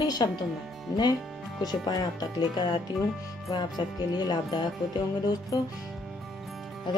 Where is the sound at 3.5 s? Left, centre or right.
Left.